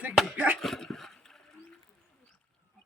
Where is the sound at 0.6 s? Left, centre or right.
Centre.